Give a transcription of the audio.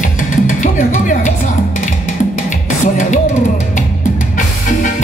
Cumbia, cumbia, goza. Soñador.